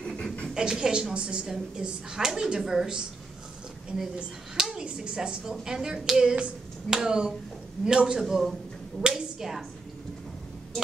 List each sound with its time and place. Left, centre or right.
0.0 s a sound: centre
0.6 s a woman's voice: centre
4.6 s a woman's voice: centre